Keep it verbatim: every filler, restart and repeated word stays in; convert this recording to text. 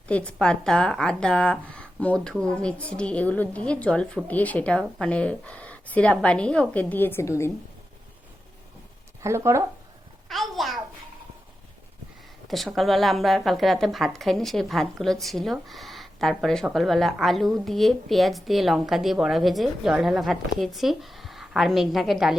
তেজপাতা, আদা, মধু, মিছরি এগুলো দিয়ে জল ফুটিয়ে সেটা মানে সিরাপ বানিয়ে ওকে দিয়েছে দুদিন। হ্যালো করো। তো সকালবেলা আমরা কালকে রাতে ভাত খাইনি, সেই ভাতগুলো ছিল। তারপরে সকালবেলা আলু দিয়ে, পেঁয়াজ দিয়ে, লঙ্কা দিয়ে বড়া ভেজে জল ঢালা ভাত খেয়েছি। আর মেঘনাকে ডালি।